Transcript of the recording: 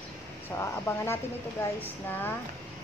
So, aabangan natin ito guys na.